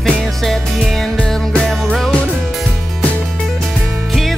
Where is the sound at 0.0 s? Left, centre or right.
Centre.